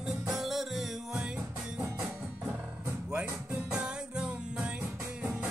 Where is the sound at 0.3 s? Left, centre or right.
Centre.